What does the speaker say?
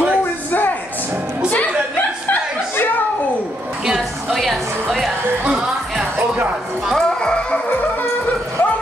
Who is that? Look at that nigga's face. Yo! Yes. Oh yes. Oh yeah. Yeah. Oh God. Oh.